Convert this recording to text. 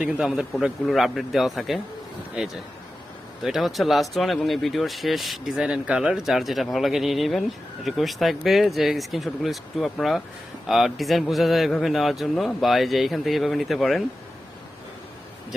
কিন্তু আমাদের প্রোডাক্টগুলোর আপডেট দেওয়া থাকে। এই যে, তো এটা হচ্ছে লাস্ট ওয়ান এবং এই ভিডিওর শেষ design and colour. যার যেটা ভালো লাগে নিয়ে নেবেন। রিকোয়েস্ট থাকবে যে স্ক্রিনশটগুলো একটু আপনারা ডিজাইন বোঝা যায় এভাবে নেওয়ার জন্য, বা এই যে এইখান থেকে এভাবে নিতে পারেন।